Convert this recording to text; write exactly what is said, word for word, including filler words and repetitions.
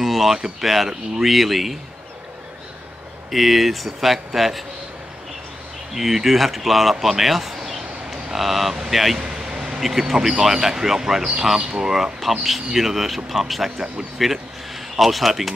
Like about it really is the fact that you do have to blow it up by mouth. Um, now you could probably buy a battery operated pump or a pumps, universal pump sack that would fit it. I was hoping